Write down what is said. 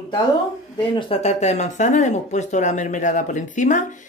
Resultado de nuestra tarta de manzana, le hemos puesto la mermelada por encima.